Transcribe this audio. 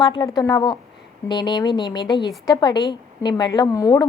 మాట్లాడుతున్నావు? నేనేమి నీ మీద ఇష్టపడి నీ మెడలో మూడు.